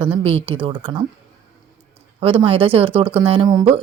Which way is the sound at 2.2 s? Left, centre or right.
Right.